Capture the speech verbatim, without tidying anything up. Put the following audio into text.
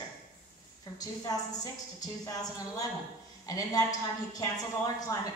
From two thousand six to two thousand eleven. And in that time, he canceled all our climate